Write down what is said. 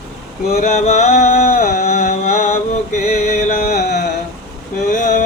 गोरा बाबू केला।